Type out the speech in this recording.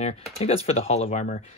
There. I think that's for the Hall of Armor.